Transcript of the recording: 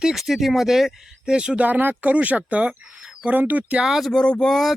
स्थितीमध्ये ते सुधारणा करू शकतं, परंतु त्याचबरोबर.